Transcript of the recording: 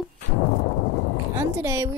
And today we